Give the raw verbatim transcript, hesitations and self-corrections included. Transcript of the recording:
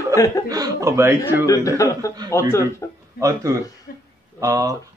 Oh, baicu. Duduk. Otur. Duduk. Otur. Oh.